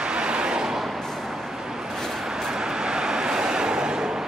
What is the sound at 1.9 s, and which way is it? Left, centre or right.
Vehicle, centre.